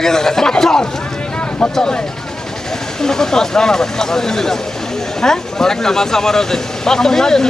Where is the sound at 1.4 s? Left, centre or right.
Left.